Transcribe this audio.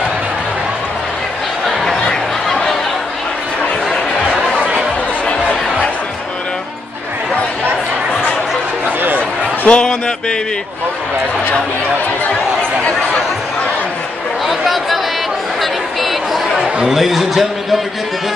Blow on that baby. Old World Village, Huntington Beach. Ladies and gentlemen, don't forget to visit.